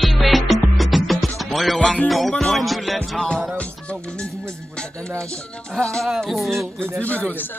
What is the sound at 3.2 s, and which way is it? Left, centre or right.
Music, centre.